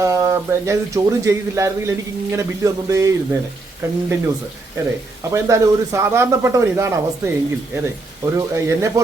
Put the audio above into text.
ഞാനിത് ചോദ്യം ചെയ്തില്ലായിരുന്നെങ്കിൽ എനിക്കിങ്ങനെ ബില്ല് തന്നുകൊണ്ടേ ഇരുന്നേനെ കണ്ടിന്യൂസ്. അതെ, അപ്പോൾ എന്തായാലും ഒരു സാധാരണപ്പെട്ടവൻ ഇതാണ് അവസ്ഥയെങ്കിൽ, അതെ, ഒരു എന്നെ.